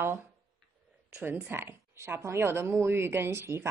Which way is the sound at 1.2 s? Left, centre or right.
Right.